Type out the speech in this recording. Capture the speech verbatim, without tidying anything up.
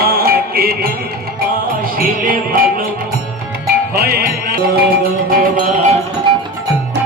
না আসিলে ভালো হয় না ভগবান।